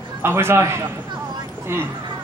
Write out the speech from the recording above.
阿会使。嗯。